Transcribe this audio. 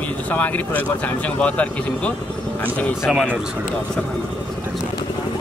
सामग्री प्रयोग गर्छ हामीसँग 72 किसिमको हामीसँग सामानहरू छ।